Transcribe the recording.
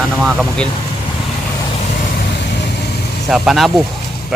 Ano mga kamungkil? Sa Panabo.